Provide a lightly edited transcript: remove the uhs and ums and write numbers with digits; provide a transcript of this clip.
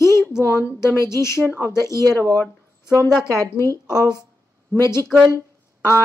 He won the Magician of the Year award from the Academy of Magical Arts.